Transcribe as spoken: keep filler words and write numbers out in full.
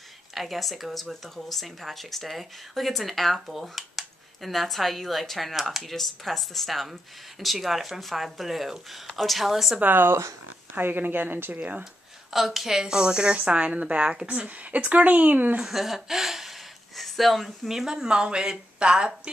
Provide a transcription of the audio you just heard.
I guess it goes with the whole Saint Patrick's Day. Look, it's an apple. And that's how you like turn it off. You just press the stem. And she got it from Five Below. Oh, tell us about how you're gonna get an interview. Okay. Oh, look at her sign in the back. It's it's green. So me and my mom were Bobby.